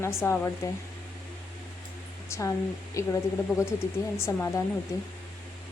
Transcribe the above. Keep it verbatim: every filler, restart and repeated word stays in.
असं आवडते. छान इकडं तिकडं बघत होती ती आणि समाधान होती.